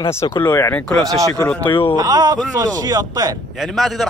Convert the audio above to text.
هسه كله يعني كله نفس الشيء، كله الطيور. أبسط شيء الطير. يعني ما تقدر.